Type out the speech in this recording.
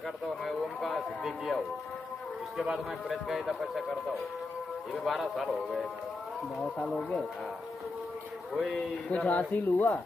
करता हूँ मैं, ओम का सिद्धि किया हूँ। उसके बाद मैं प्रेत का ही तपस्या करता हूँ। ये भी 12 साल हो गए मेरा। 12 साल हो गए। हाँ। कोई कुछ हासिल हुआ?